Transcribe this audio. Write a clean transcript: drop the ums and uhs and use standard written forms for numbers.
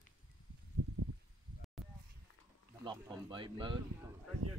180,000។